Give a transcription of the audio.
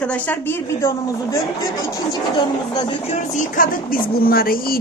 Arkadaşlar bir bidonumuzu döktük. İkinci bidonumuzu da döküyoruz. Yıkadık biz bunları.